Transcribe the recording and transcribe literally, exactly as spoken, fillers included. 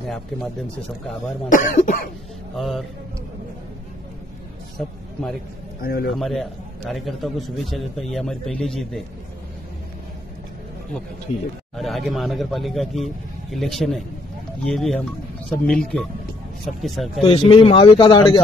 मैं आपके माध्यम से सबका आभार मानता हूँ और सब हमारे हमारे कार्यकर्ताओं को शुभेच्छा देता हूँ। ये हमारी पहली जीत है ठीक है। और आगे महानगर पालिका की इलेक्शन है, ये भी हम सब मिल के सबके सहकार तो इसमें भी महाविकास आघाड़ी।